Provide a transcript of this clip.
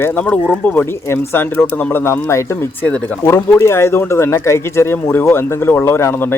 നമ്മുടെ ഉറുമ്പ് പൊടി എംസാൻഡിലോട്ട് നമ്മൾ നന്നായിട്ട് മിക്സ് ചെയ്തെടുക്കണം. ഉറുമ്പ് പൊടി ആയതുകൊണ്ട് തന്നെ കൈക്ക് ചെറിയ മുറിവോ എന്തെങ്കിലും ഉള്ളവരാണെന്നുണ്ടെങ്കിൽ